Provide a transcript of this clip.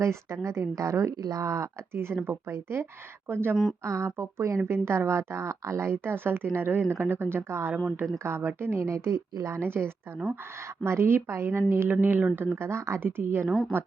ఇష్టంగా తింటారు. ఇలా తీసిన పప్పు అయితే. కొంచెం పప్పు ఎనిపిన తర్వాత అలా అయితే అసలు తినరు, ఎందుకంటే కొంచెం కారం ఉంటుంది కాబట్టి. నేనైతే ఇలానే చేస్తాను. మరీ పైన నీళ్ళు నీళ్ళు ఉంటుంది కదా, అది తీయను.